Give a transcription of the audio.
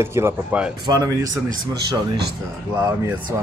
Kila papaje. Fanovi, nisam ni smršao ništa, glava mi je sva.